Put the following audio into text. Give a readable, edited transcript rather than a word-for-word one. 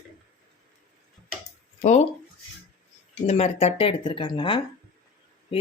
இப்போது இந்த மாதிரி தட்டை எடுத்துருக்காங்க.